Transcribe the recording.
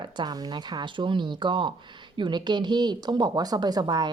ประจำนะคะ ช่วงนี้ก็อยู่ในเกณฑ์ที่ต้องบอกว่าสบายๆ